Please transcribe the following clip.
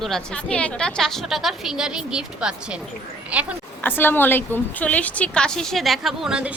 আছে, সাথে একটা 400 টাকার ফিঙ্গারিং গিফট পাচ্ছেন। এখন আসসালামু আলাইকুম, চলে এসেছি কাশিসে, দেখাবো ওনাদের।